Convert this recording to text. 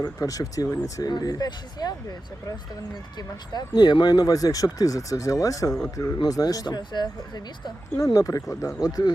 Перше втілення цієї мрії. Вони перші з'являються, просто вони не такі масштабні. Ні, я маю на увазі, якщо б ти за це взялася, от, ну знаєш там. За що, за місто? Ну, наприклад, да. От.